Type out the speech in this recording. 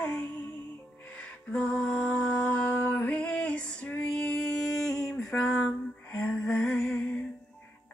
Glory stream from heaven.